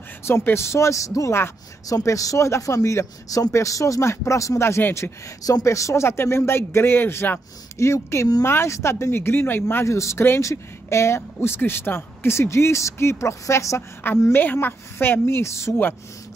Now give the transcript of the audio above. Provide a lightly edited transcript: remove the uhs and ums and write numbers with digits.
São pessoas do lar, são pessoas da família, são pessoas mais próximas da gente, são pessoas até mesmo da igreja. E o que mais está denigrindo a imagem dos crentes é os cristãos, que se diz que professa a mesma fé minha e sua.